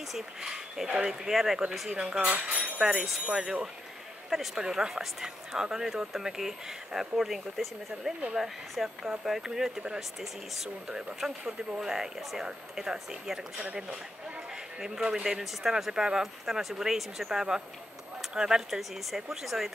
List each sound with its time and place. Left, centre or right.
0.1 s speech: centre
2.4 s jingle bell: centre
2.9 s speech: centre
4.6 s speech: centre
7.9 s speech: right
8.4 s speech: centre
10.9 s speech: right
11.8 s speech: centre
14.8 s speech: centre